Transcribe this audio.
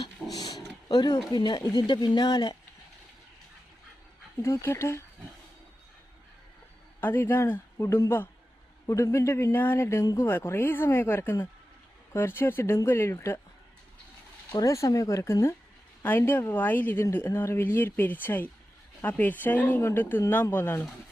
ഒരു പിന്നെ ഇതിന്റെ പിന്നാലെ ഇത് നോക്കിയട്ടെ, അത് ഇതാണ് ഉടുമ്പ. ഉടുമ്പിന്റെ പിന്നാലെ ഡെങ്കു കുറേ സമയം കുരക്കുന്നു, കുറച്ച് കുറച്ച് ഡെങ്കു അല്ലേ ഇട്ട് കുറേ സമയം കുരക്കുന്നു. അതിന്റെ വായിൽ ഇതുണ്ട് എന്ന് പറയുക വലിയൊരു പെരിച്ചായി. ആ പെരിച്ചായിനെയും കൊണ്ട് തിന്നാൻ പോകുന്നതാണ്.